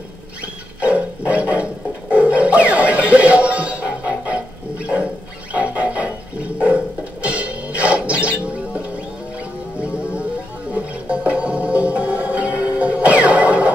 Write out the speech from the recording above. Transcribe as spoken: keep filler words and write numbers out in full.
(no speech)